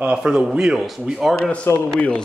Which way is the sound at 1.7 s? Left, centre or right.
Left.